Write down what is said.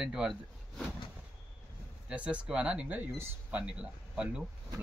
வருது. ட்ரெஸ்ஸஸ்க்கு வேணால் நீங்கள் யூஸ் பண்ணிக்கலாம். பல்லு.